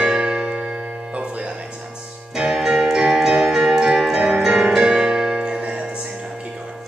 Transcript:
Hopefully that makes sense. And then at the same time, keep going.